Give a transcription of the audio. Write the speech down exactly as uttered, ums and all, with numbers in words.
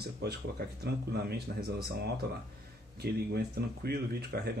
Você pode colocar aqui tranquilamente na resolução alta lá, que ele aguenta tranquilo, o vídeo carrega.